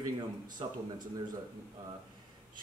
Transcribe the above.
Giving them supplements, and there's a